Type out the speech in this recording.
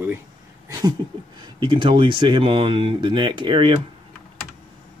You can totally sit him on the neck area.